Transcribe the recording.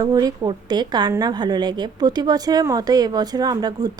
ঘোরাঘুরি করতে কার না ভালো লাগে। প্রতি বছরের মতো এবছরও আমরা ঘুরতে।